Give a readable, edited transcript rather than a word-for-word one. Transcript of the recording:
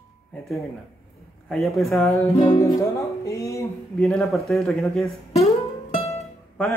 Ahí termina. Ahí ya pues el tono y viene la parte del requinto que es. Van.